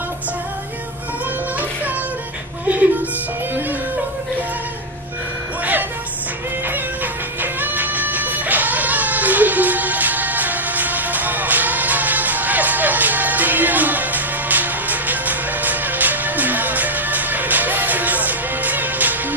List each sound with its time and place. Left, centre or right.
2.6 s music: centre
7.6 s music: right